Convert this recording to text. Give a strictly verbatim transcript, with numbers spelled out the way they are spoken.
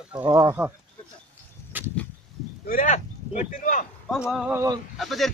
ആഹാ. അപ്പൊ.